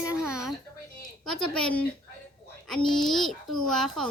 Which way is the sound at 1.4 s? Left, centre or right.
Centre.